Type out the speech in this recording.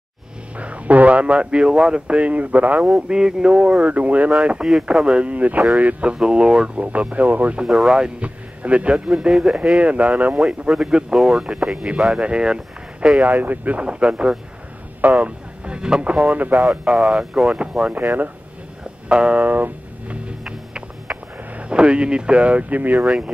Well, I might be a lot of things, but I won't be ignored when I see you coming. The chariots of the Lord, well, the pale horses are riding, and the judgment day's at hand, and I'm waiting for the good Lord to take me by the hand. Hey, Isaac, this is Spencer. I'm calling about going to Montana. So you need to give me a ring here.